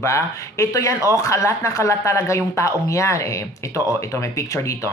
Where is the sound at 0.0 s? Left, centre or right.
Left.